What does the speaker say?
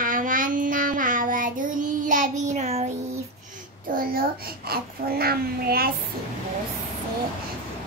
আমার নাম আবাদুল্লাহ বিন আরিফ। চলো এখন আমরা বসে।